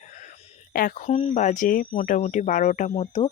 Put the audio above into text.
এখন বাজে মোটামুটি 12টা মতো।